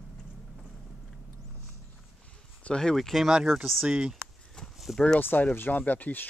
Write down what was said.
So hey, we came out here to see the burial site of Jean-Baptiste.